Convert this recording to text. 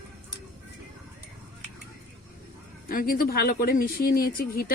আমি কিন্তু ভালো করে মিশিয়ে নিয়েছি ঘিটা।